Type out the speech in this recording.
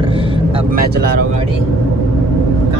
अब मैं चला रहा हूँ गाड़ी।